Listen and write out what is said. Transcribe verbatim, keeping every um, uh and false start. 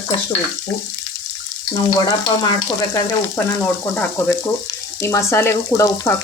ತಕ್ಕಷ್ಟು ಉಪ್ಪು. ನಾವು ವಡಾಪಾವ್ ಮಾಡ್ಕೋಬೇಕಾದ್ರೆ ಉಪ್ಪನ್ನು ನೋಡ್ಕೊಂಡು ಹಾಕ್ಕೋಬೇಕು. ಈ ಮಸಾಲೆಗೂ ಕೂಡ ಉಪ್ಪು.